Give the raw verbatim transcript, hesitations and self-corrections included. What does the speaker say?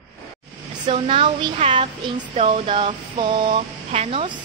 So now we have installed the four panels.